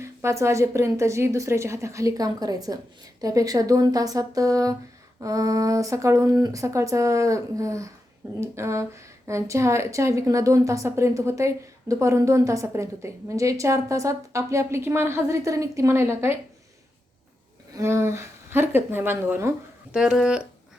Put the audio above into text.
5 वाजेपर्यंत जी दुसऱ्याच्या हाताखाली काम करायचं, त्यापेक्षा 2 तासात सकाळचं चहा चहा विकणं 2 तासापर्यंत होतं आहे, दुपारून 2 तासापर्यंत होते, म्हणजे 4 तासात आपली आपली किमान हजेरी तरी निघते म्हणायला काय हरकत नाही बांधवानो. तर.